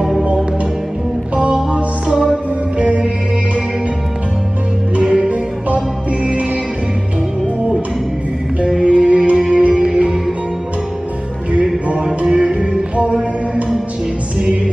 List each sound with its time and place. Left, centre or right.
1.5 s music: right
2.8 s music: right
5.0 s music: right
8.8 s music: right
12.3 s music: right